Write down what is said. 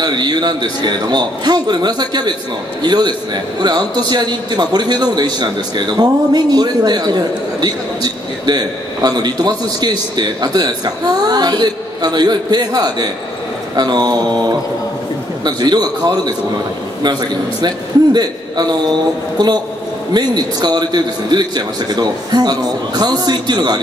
なる理由なんですけれども、はい、これ紫キャベツの色ですね。これアントシアニンって、ポリフェノールの一種なんですけれども、目にいいって言われてる。理科の実験でリトマス試験紙ってあったじゃないですか。あれでいわゆるpHでなんでしょう、色が変わるんですよ、この紫のですね。で、この麺に使われてるですね、出てきちゃいましたけど、乾水っていうのがあり